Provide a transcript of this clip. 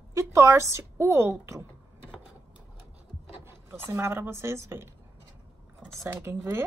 E torce o outro. Vou aproximar pra vocês verem. Conseguem ver?